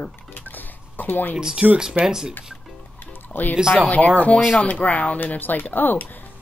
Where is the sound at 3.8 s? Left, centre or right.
Left.